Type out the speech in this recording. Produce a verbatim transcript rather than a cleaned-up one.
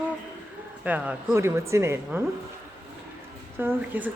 야, 거울이 멋지네. 응? 저 계속.